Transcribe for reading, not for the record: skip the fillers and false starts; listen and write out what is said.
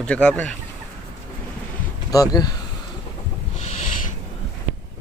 जगह पे ताकि।